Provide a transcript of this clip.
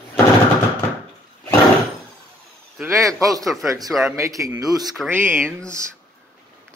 Today at Poster Fix we are making new screens.